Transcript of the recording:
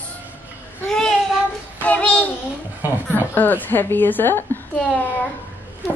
Heavy. Oh, it's heavy, is it? Yeah.